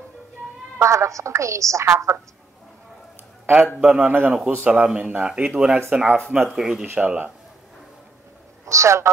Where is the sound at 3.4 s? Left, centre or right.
Right.